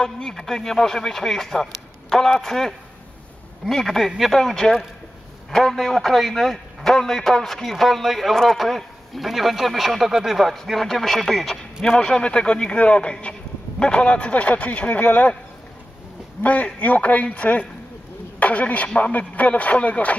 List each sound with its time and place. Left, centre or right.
0.0 s a man's voice: centre
16.4 s a man's voice: left